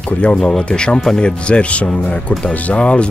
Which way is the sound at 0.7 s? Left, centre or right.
Left.